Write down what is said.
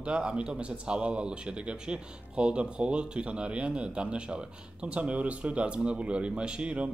და ამიტომ ესეთ სავალალო შედეგებში მხოლოდ და მხოლოდ თვითონ არიან დამნაშავე. თუმცა მეორე მხრივ დარწმუნებული ვარ იმაში, რომ.